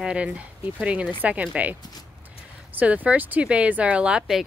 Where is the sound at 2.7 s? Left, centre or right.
Centre.